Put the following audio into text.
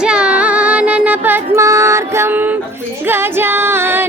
Gajanana పద్మార్కం.